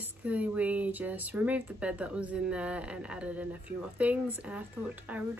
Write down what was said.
Basically, we just removed the bed that was in there and added in a few more things, and I thought I would